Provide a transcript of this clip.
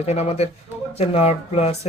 এখানে আমাদের যে নার্ভগুলো আছে।